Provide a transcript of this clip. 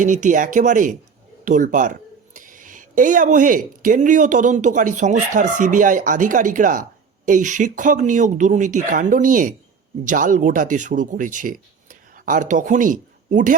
রাজনীতি একেবারে তোলপাড়। এই আবহে কেন্দ্রীয় তদন্তকারী সংস্থার সিবিআই আধিকারিকরা এই শিক্ষক নিয়োগ দুর্নীতি কাণ্ড নিয়ে জাল গোটাতে শুরু করেছে। আর তখনই উঠে